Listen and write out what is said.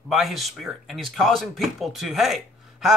by his Spirit. And he's causing people to, hey,